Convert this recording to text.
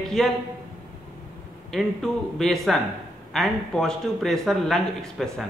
Tracheal intubation and positive pressure lung expansion.